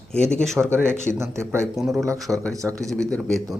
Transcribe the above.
এদিকে সরকারের এক সিদ্ধান্তে প্রায় 15 লাখ সরকারি চাকরিজীবীদের বেতন।